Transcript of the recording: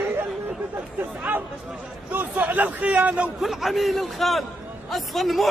اللي بدك تسعر، دوسوا على الخيانة وكل عميل الخان أصلا مو.